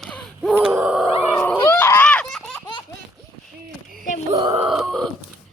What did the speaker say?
เต็มมือ